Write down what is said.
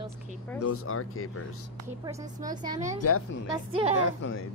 Those capers? Those are capers. Capers and smoked salmon? Definitely. Let's do it. Definitely.